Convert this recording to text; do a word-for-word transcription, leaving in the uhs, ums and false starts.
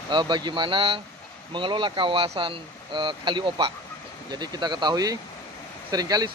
Eh, bagaimana mengelola kawasan eh, Kali Opak. Jadi kita ketahui seringkali.